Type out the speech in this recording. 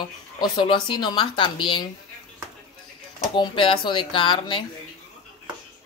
O solo así nomás también. O con un pedazo de carne.